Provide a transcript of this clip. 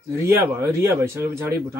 रिहा भयो। रिहा भइसके पछाडि भुटान।